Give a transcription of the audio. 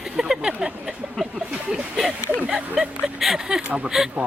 เอาแบบปลอม